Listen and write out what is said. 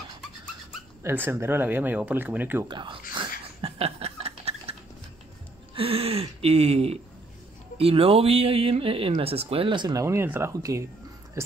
El sendero de la vida me llevó por el camino equivocado. Y luego vi ahí en las escuelas, en la uni, en el trabajo, que